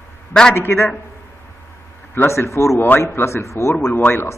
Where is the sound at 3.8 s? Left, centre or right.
Left.